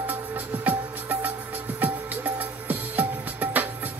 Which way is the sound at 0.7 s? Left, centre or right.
Right.